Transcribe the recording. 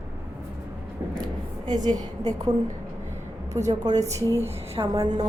এই যে দেখুন, পুজো করেছি সামান্য।